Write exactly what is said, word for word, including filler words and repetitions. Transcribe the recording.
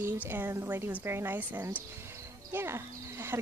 And the lady was very nice, and yeah, I had a